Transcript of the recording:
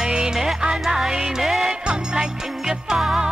Alleine kommt leicht in Gefahr.